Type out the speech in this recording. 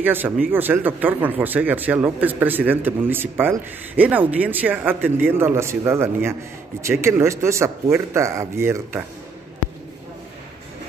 Amigas, amigos, el doctor Juan José García López, presidente municipal, en audiencia atendiendo a la ciudadanía. Y chéquenlo, esto es a puerta abierta.